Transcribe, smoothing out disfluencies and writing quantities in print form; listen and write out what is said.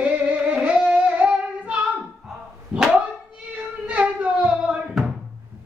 세상 번님네들.